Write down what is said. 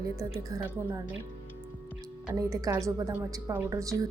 तर ते खराब होणार नाही. आणि इथे काजू बदामाची पावडर जी होती.